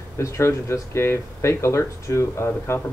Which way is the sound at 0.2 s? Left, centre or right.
Left.